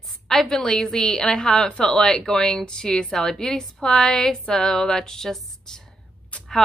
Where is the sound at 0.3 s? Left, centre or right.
Centre.